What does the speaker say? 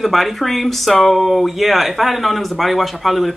The body cream. So yeah, if I had known it was the body wash, I probably would have